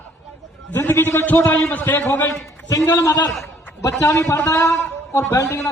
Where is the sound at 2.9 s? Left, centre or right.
Left.